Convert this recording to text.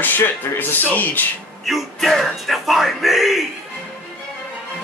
Shit, there is a siege. You dare to defy me?